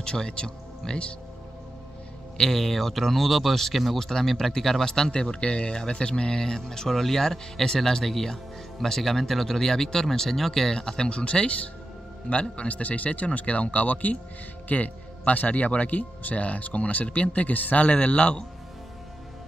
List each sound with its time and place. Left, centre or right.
0.0 s speech: left
2.3 s speech: centre
4.0 s speech: centre
10.7 s speech: left